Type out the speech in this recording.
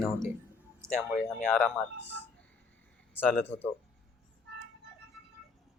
नव्हते. त्यामुळे आम्ही आरामात चालत होतो.